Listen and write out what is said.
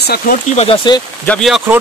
इस अखरोट की वजह से जब ये अखरोट।